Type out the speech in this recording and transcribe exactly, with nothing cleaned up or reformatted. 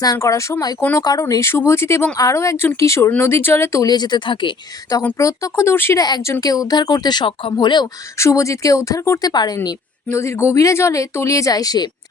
স্নান করার সময় কোনো কারণে শুভজিৎ এবং আরও একজন কিশোর নদীর জলে তলিয়ে যেতে থাকে। তখন প্রত্যক্ষদর্শীরা একজনকে উদ্ধার করতে সক্ষম হলেও শুভজিৎকে উদ্ধার করতে পারেননি। নদীর গভীরে জলে তলিয়ে যায় সে।